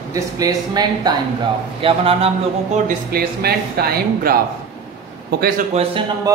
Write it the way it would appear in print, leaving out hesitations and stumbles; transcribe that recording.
Displacement time graph. क्या बनाना हम लोगों को? Displacement time graph. Okay, so question number